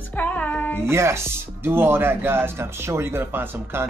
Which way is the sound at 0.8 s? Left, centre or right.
Right.